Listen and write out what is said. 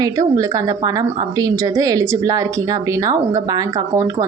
உங்களுக்கு அந்த பணம் அப்படின்றது எலிஜிபிளாக இருக்கீங்க அப்படின்னா உங்கள் பேங்க் அக்கௌண்ட்க்கு.